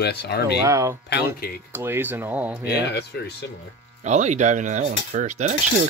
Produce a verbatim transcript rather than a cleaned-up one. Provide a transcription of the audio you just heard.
S Army Oh, wow. pound cake. Glaze and all. Yeah, yeah, that's very similar. I'll let you dive into that one first. That actually looks